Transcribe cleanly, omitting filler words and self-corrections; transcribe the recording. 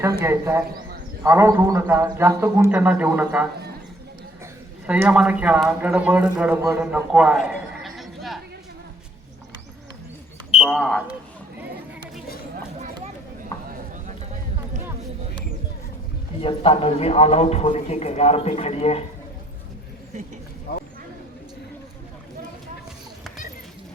लक्षात घ्यायचा आहे. ऑल आउट होऊ नका, जास्त गुण त्यांना देऊ नका. संयमानं खेळा, गडबड गडबड नको आहे. बाद. इयत्ता नववी ऑल आउट होने के कगार पे खड़ी है.